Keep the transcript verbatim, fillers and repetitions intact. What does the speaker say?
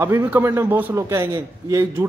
अभी भी कमेंट में बहुत से लोग कहेंगे ये झूठ।